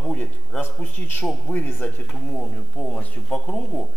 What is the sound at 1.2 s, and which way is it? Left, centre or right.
Speech, centre.